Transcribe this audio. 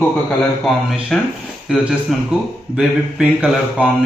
ఒక colour combination, ఇది వచ్చేసి మనకు baby pink colour combination.